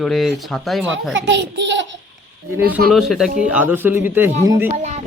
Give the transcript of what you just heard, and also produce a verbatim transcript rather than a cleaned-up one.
চড়ে ছাতাই মাথায় দিয়ে। জিনিস হলো সেটা কি আদর্শ লিপিতে হিন্দি।